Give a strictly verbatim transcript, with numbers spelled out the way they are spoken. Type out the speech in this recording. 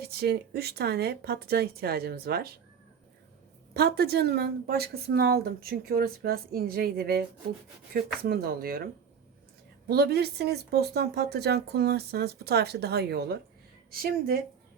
İçin üç tane patlıcan ihtiyacımız var. Patlıcanımın baş kısmını aldım çünkü orası biraz inceydi ve bu kök kısmını da alıyorum. Bulabilirsiniz, bostan patlıcan kullanırsanız bu tarifte daha iyi olur. Şimdi